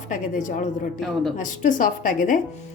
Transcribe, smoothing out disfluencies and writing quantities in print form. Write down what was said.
ಆಗಿದೆ ಜೋಳದ ರೊಟ್ಟಿ. ಹೌದು. ಅಷ್ಟು ಸಾಫ್ಟ್ ಆಗಿದೆ.